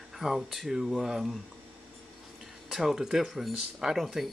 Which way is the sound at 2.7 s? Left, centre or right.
Centre.